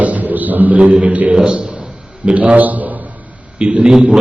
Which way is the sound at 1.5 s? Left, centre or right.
Right.